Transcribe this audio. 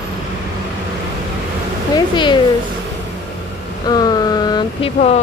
This is people.